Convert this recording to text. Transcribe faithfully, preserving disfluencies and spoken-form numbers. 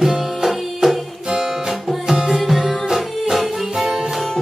वंदना।